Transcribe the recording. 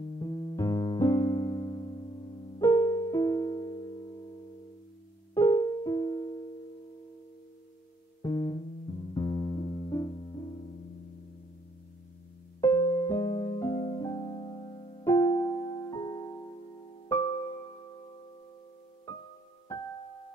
(no speech)